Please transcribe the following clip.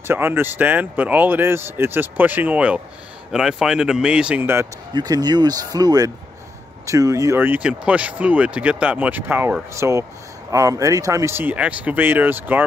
To understand, but all it is, it's just pushing oil. And I find it amazing that you can use fluid to, or you can push fluid to get that much power. So anytime you see excavators, garbage